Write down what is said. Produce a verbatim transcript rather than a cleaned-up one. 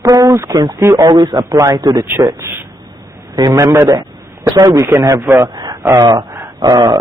Principles can still always apply to the church. Remember that. That's why we can have uh, uh, uh,